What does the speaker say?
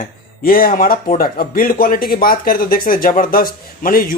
ये है हमारा प्रोडक्ट। अब बिल्ड क्वालिटी की बात करें तो देख सकते हैं जबरदस्त, मानी।